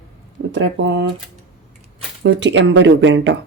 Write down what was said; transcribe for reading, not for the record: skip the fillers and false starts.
എത്ര ഇപ്പോൾ 180 രൂപയാണ് കേട്ടോ.